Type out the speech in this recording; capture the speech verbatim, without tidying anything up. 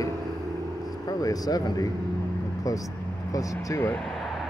It's probably a seventy, close, close to it.